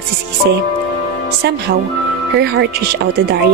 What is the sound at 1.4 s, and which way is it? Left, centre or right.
Speech, right.